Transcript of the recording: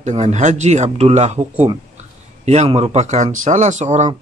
Dengan Haji Abdullah Hukum yang merupakan salah seorang.